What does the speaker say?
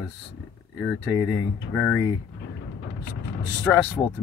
Was irritating, very stressful to